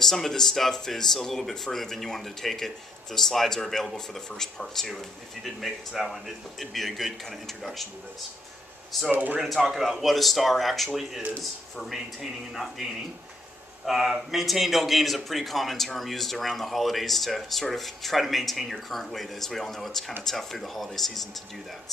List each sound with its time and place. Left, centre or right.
0.0 s speech: centre
9.1 s speech: right
9.4 s speech: centre
13.8 s speech: centre